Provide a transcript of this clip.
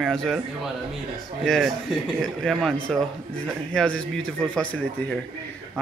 As well. Yeah, man, I made this. Yeah, man. So he has this beautiful facility here.